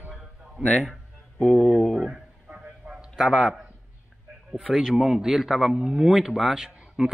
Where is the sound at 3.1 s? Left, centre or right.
Centre.